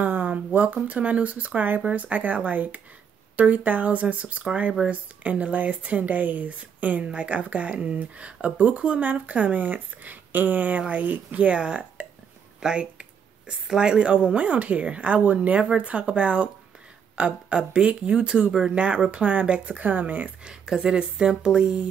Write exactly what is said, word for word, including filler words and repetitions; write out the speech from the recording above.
Um, welcome to my new subscribers. I got like three thousand subscribers in the last ten days, and like I've gotten a buku amount of comments, and like, yeah, like slightly overwhelmed here. I will never talk about a, a big YouTuber not replying back to comments, because it is simply